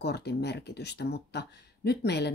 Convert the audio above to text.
Kortin merkitystä, mutta nyt meille.